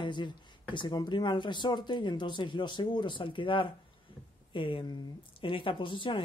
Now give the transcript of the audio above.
Es decir, que se comprima el resorte y entonces los seguros, al quedar en esta posición, es